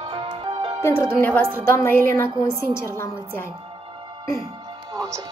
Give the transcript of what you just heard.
Pentru dumneavoastră, doamna Elena, cu un sincer la mulți ani. Mulțumesc.